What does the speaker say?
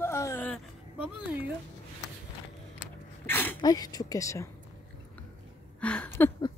Baba da yiyor. Ay çok yaşa.